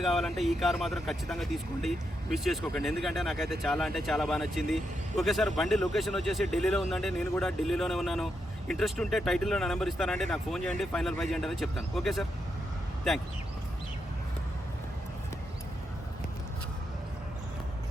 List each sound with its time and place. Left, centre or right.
0.0 s speech: centre